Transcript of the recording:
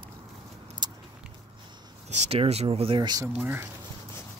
The stairs are over there somewhere.